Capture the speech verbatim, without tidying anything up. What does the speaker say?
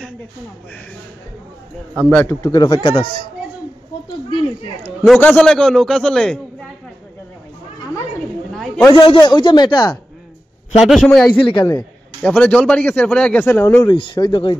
আমরা টুকটুকের অপেক্ষাতে আছি। নৌকা চলে গো, নৌকা চলে। ওই যে ওই যে ওই যে মেয়েটা ফ্লাডের সময় আইছিল এখানে, এরপরে জল বাড়ি গেছে, এরপরে আর গেছে না, অনুরিস ওই দেখো।